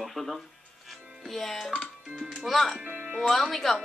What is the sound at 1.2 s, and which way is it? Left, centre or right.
Speech, centre.